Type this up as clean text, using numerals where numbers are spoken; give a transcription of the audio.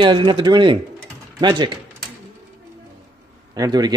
I didn't have to do anything. Magic. I'm gonna do it again.